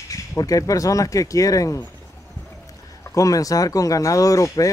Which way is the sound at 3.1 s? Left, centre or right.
Left.